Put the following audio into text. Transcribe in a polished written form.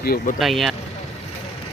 બધા અહીંયા.